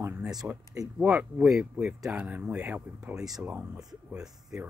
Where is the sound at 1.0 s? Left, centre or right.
Right.